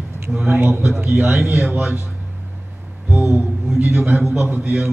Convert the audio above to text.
उन्होंने मोहब्बत की, आई नहीं है वो आज, तो उनकी जो महबूबा होती है।